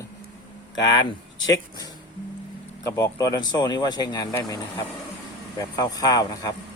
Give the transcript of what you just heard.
การเช็ค กระบอกตัวดันโซ่นี้ว่าใช้งานได้ไหมนะครับ แบบคร่าวๆนะครับ